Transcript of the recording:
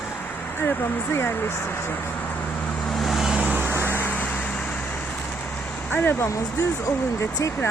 Arabamızı yerleştirecek. Arabamız düz olunca tekrar.